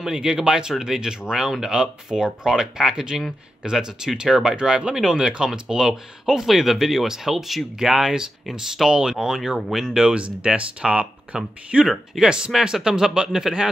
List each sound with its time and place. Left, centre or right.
0.0 s speech: centre
9.6 s speech: centre
9.8 s speech: centre
10.1 s speech: right
11.3 s speech: centre
11.7 s speech: right